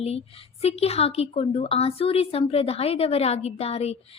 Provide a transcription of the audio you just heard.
ಸಿಕ್ಕಿಹಾಕಿಕೊಂಡು ಆಸುರಿ ಸಂಪ್ರದಾಯದವರಾಗಿದ್ದಾರೆ.